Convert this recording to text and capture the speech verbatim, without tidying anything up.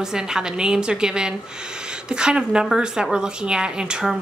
How the names are given, the kind of numbers that we're looking at in terms